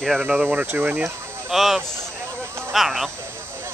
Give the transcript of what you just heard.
You had another one or two in you? I don't know.